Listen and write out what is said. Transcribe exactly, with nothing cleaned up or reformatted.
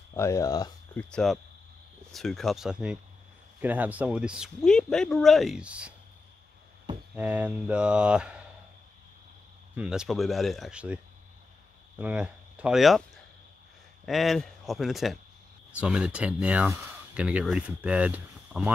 I uh, cooked up two cups, I think. Gonna have some of this sweet baby Ray's. And uh, hmm, that's probably about it, actually. Then I'm gonna tidy up and hop in the tent. So I'm in the tent now, gonna get ready for bed. I might